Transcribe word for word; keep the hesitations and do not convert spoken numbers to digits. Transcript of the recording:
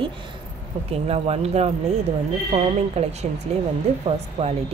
ஓகேங்களா? ஒன் கிராம்லேயே இது வந்து ஃபார்மிங் கலெக்ஷன்ஸ்லேயே வந்து ஃபர்ஸ்ட் குவாலிட்டி.